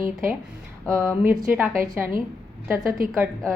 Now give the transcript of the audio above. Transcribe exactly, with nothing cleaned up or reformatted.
इथे मिरची टाकायची आणि त्याचं तिखट.